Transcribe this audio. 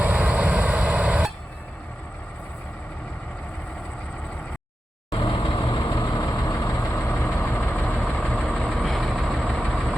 (no speech)